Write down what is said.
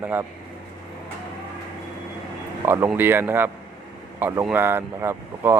นะครับ ปลอดโรงเรียนนะครับ ปลอดโรงงานนะครับ แล้วก็